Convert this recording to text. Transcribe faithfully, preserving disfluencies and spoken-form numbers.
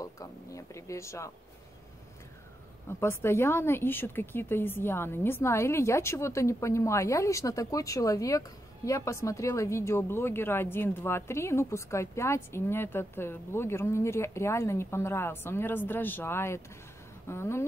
Ко мне прибежал. Постоянно ищут какие-то изъяны. Не знаю, или я чего-то не понимаю. Я лично такой человек. Я посмотрела видео блогера один, два, три, ну пускай пять, и мне этот блогер, он мне реально не понравился, он меня раздражает. Но мне